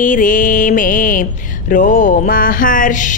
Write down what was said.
रेमे रोमहर्ष।